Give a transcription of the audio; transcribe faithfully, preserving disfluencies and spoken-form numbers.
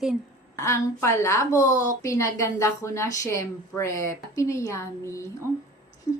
Ang palabok, pinaganda ko na syempre. Pinayami. Oh.